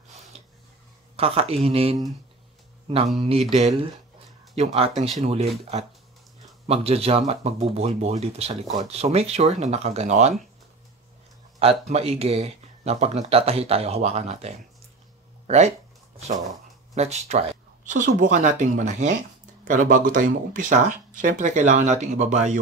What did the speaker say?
Kakainin ng needle yung ating sinulid at magja-jam at magbubuhol-buhol dito sa likod. So make sure na nakaganon at maigi na pag nagtatahi tayo, hawakan natin. Right? So, let's try. Susubukan nating manahi. Pero bago tayo maumpisa, syempre kailangan nating ibaba yung